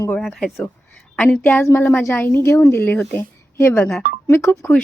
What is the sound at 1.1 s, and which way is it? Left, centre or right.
Speech, centre.